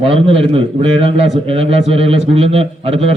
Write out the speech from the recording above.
വളർന്നു വരുന്നത്. ഇവിടെ ഏഴാം ക്ലാസ് വരെയുള്ള സ്കൂളിൽ നിന്ന് അടുത്ത.